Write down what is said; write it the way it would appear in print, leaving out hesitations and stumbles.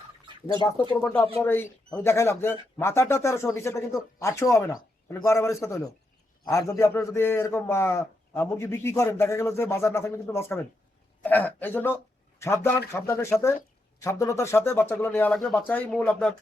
এটা বাস্তব প্রমাণটা আপনার এই আমি দেখাইলাম যে মাথাটা 1300, নিচেটা কিন্তু 800 হবে না, তাহলে গড় এভারেজ কত হলো? আর যদি আপনার যদি এরকম মুরগি বিক্রি করেন, দেখা গেল যে বাজার না থাকলে কিন্তু লস খাবেন। এই জন্য সাবধানতার সাথে বাচ্চাগুলো নেওয়া লাগবে। বাচ্চাই মূল আপনার।